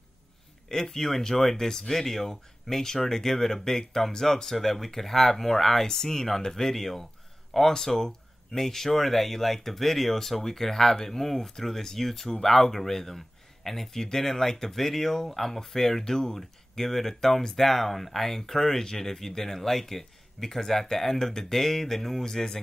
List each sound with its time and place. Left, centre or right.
0.7 s speech: centre